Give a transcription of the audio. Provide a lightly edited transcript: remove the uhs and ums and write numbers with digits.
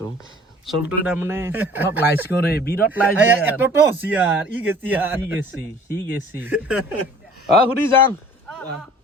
চলটো তাৰমানে অলপ লাইজ কৰে, বিৰাট লাইজ। এটোতো হুচিয়াৰ, ই গেছি। সি গেছি, সি গেছি। অ খুৰী, যাং।